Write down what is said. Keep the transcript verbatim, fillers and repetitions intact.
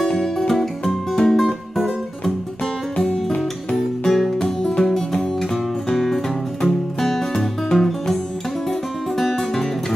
(no speech)